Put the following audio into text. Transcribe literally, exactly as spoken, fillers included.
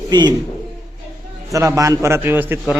तीन. चला, बाण परत व्यवस्थित करून.